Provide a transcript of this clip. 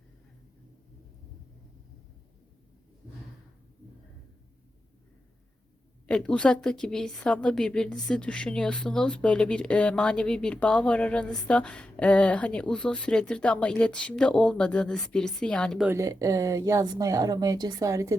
Evet, uzaktaki bir insanla birbirinizi düşünüyorsunuz. Böyle bir manevi bir bağ var aranızda. Hani uzun süredir de ama iletişimde olmadığınız birisi. Yani böyle yazmaya, aramaya cesaret